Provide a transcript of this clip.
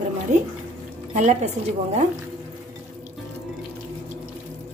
மாதிரி நல்லா பிசைஞ்சுக்கோங்க.